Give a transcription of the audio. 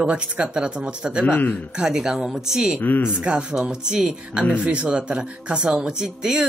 がきつかったらと思って、例えば、カーディガンを持ち、スカーフを持ち、雨降りそうだったら傘を持ちっていう。